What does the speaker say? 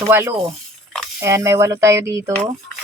Walo. Ayan, may walo tayo dito.